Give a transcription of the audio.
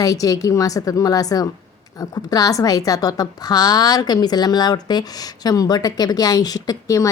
राहायचे किंवा सतत मला असं खूप त्रास व्हायचा, तो आता फार कमी झाला. मला वाटते 100 टक्क्यापैकी 80%.